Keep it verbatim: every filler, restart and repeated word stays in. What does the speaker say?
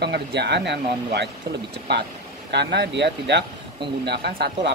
Pengerjaan yang non white itu lebih cepat karena dia tidak menggunakan satu.